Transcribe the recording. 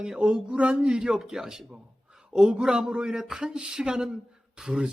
억울한 일이 없게 하시고 억울함으로 인해 탄식하는.